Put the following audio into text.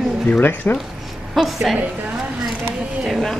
T-Rex no? I'll say. Có hai cái.